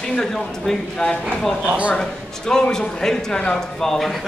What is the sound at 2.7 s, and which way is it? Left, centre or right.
Speech, centre.